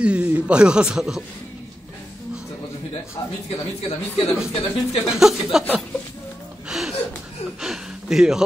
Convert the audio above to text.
いい、バイオハザード。ちょっとこっち見て。あ、見つけた見つけた見つけた見つけた見つけた見つけた。いいよ。